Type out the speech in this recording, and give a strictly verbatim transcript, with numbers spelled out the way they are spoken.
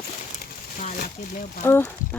ปลาละเก็บแล้วปลา เออ